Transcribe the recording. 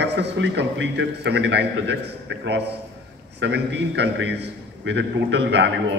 Successfully completed 79 projects across 17 countries with a total value